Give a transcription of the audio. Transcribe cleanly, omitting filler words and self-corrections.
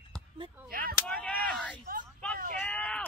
Yes, Morgan! Bump kill!